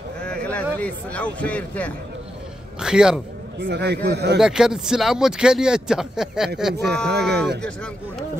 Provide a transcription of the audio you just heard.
غلات عليه السلعة ومشى يرتاح. خير. إذا كانت السلعة متكاليه. اش غنقول؟